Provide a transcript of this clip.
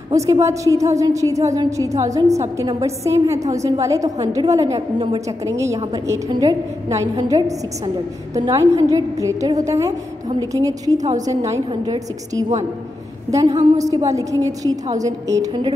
उसके बाद 3000, 3000, 3000 सबके नंबर सेम है 1000 वाले, तो 100 वाला नंबर चेक करेंगे। यहाँ पर 800, 900, 600, तो 900 ग्रेटर होता है तो हम लिखेंगे 3961। Then हम उसके बाद लिखेंगे 3800।